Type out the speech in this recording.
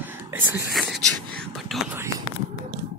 It's a little glitchy, but don't worry.